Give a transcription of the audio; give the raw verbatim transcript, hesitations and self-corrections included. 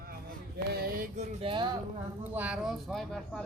এই গরুটা আরো ছয় মাস।